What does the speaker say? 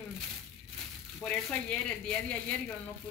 Por eso ayer, el día de ayer, yo no pude.